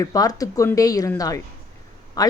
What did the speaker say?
பார்த்துக் கொண்டேயிருந்தாள்.